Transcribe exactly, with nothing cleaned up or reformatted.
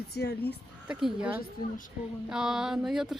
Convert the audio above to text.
Спеціаліст Так і я. Художественну школу. А, ну я.